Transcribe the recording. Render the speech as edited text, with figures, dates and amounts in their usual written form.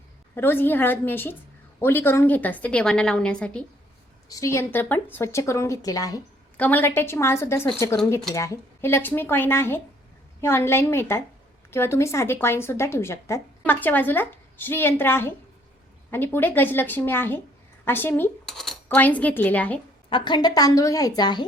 रोज ही हळद मी अशीच ओली करून घेत असते देवांना लावण्यासाठी. श्रीयंत्र पण स्वच्छ करून घेतलेलं आहे. कमलगट्ट्याची माळसुद्धा स्वच्छ करून घेतलेली आहे. हे लक्ष्मी कॉईन आहेत, हे ऑनलाईन मिळतात किंवा तुम्ही साधे कॉईनसुद्धा ठेवू शकतात. मागच्या बाजूला श्रीयंत्र आहे आणि पुढे गजलक्ष्मी आहे. असे मी कॉईन्स घेतलेले आहेत. अखंड तांदूळ घ्यायचा आहे.